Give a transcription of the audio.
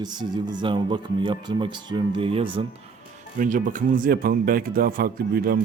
Ücretsiz yıldızname bakımı yaptırmak istiyorum diye yazın. Önce bakımınızı yapalım. Belki daha farklı büyüler.